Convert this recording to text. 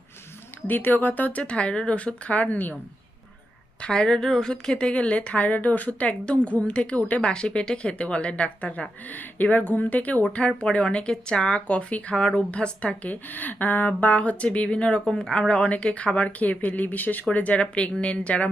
দ্বিতীয় কথা হচ্ছে থাইরয়েড ওষুধ খাওয়ার নিয়ম। থাইরয়েডের ওষুধ খেতে গেলে থাইরয়েডের ওষুধটা একদম ঘুম থেকে উঠে বাসি পেটে খেতে বলেন ডাক্তাররা। এবার ঘুম থেকে ওঠার পরে অনেকে চা কফি খাওয়ার অভ্যাস থাকে, বা হচ্ছে বিভিন্ন রকম আমরা অনেকে খাবার খেয়ে ফেলি, বিশেষ করে যারা প্রেগনেন্ট, যারা।